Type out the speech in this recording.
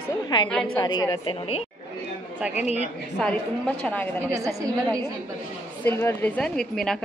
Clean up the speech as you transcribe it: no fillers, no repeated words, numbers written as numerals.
Handloom ಸಾರಿ ಇರುತ್ತೆ ನೋಡಿ. Second ಈ ಸಾರಿ ತುಂಬ ಚೆನ್ನಾಗಿದೆ ನೋಡಿ, silver design with Meena.